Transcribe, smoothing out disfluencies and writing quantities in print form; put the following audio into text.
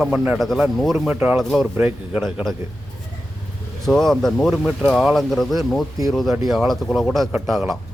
பண்ண இடத்துல 100 மீட்டர் ஆழத்தில் ஒரு பிரேக்கு கிடக்கு. ஸோ அந்த 100 மீட்டர் ஆழங்கிறது 120 அடி ஆழத்துக்குள்ளே கூட கட் ஆகலாம்.